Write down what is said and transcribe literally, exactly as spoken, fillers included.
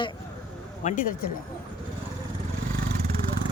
വണ്ടി തെളിച്ചില്ല.